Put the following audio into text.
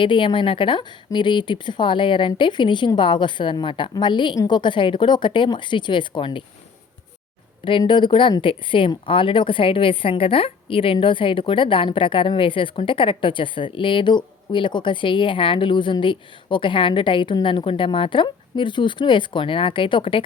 ఏది ఏమైనా కూడా మీరు ఈ టిప్స్ ఫాలో అయ్యారంటే ఫినిషింగ్ బాగా వస్తుంది అనమాట. మళ్ళీ ఇంకొక సైడ్ కూడా ఒకటే స్టిచ్ వేసుకోండి. రెండోది కూడా అంతే సేమ్. ఆల్రెడీ ఒక సైడ్ వేసాం కదా, ఈ రెండో సైడ్ కూడా దాని ప్రకారం వేసేసుకుంటే కరెక్ట్ వచ్చేస్తుంది. లేదు వీళ్ళకి ఒక చెయ్యి హ్యాండ్ లూజ్ ఉంది, ఒక హ్యాండ్ టైట్ ఉంది అనుకుంటే మాత్రం మీరు చూసుకుని వేసుకోండి. నాకైతే ఒకటే.